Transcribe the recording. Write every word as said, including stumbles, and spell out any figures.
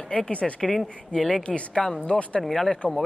X-Screen y el X-Cam, dos terminales como